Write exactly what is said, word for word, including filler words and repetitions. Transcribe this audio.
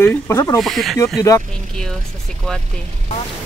Basta pa na pakit-cute yun. Thank you sa Sikwate.